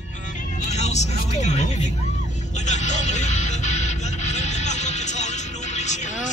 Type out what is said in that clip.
How's we going? I know normally the backup guitarist normally tunes.